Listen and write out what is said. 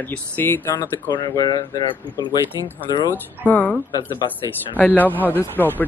You see down at the corner where there are people waiting on the road? Huh. That's the bus station. I love how this property